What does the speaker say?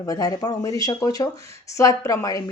વધારે પણ ઉમેરી શકો છો. સ્વાદ પ્રમાણે.